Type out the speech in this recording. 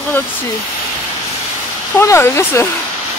그렇지. 전혀 알겠어요.